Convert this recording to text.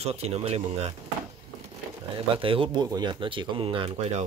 Suất thì nó mới lên 1000. Đấy, bác thấy hút bụi của Nhật nó chỉ có 1000 quay đầu.